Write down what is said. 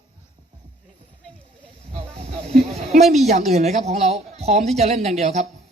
ไม่มีอย่างอื่นเลยครับของเราพร้อมที่จะเล่นอย่างเดียวครับ